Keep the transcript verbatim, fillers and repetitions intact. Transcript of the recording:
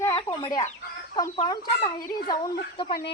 ह्या कोंबड्या कंपाऊंडच्या बाहेरही जाऊन मुक्तपणे.